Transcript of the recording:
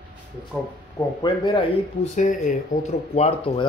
Pues como pueden ver ahí puse otro cuarto, ¿verdad?